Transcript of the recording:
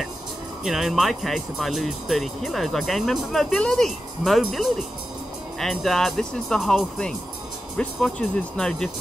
You know, in my case, if I lose 30 kilos, I gain mobility. Mobility. And this is the whole thing. Wristwatches is no different.